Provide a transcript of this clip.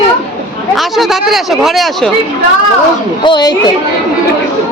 আসো তাড়াতাড়ি আসো, ঘরে আসো। ও এই তো।